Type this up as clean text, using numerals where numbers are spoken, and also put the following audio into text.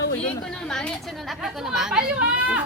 뒤에 거는 12,000원, 앞에 거는 10,000원.